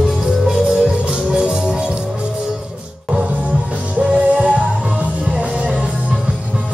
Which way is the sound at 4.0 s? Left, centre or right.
Right.